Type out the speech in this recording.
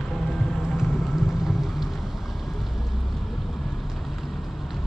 (no speech)